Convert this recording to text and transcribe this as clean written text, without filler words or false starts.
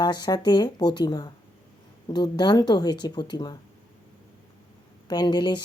তার সাথে প্রতিমা দুর্দান্ত হয়েছে। প্রতিমা প্যান্ডেলের।